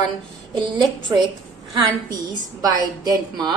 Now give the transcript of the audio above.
Electric handpiece by Dentma.